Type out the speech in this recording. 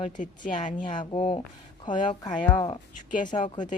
듣지 아니하고 거역하여 주께서 그들.